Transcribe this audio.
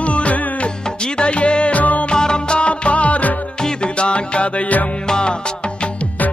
இதையேனோ மறந்தான் பாரு, இதுதான் கதையம்மா.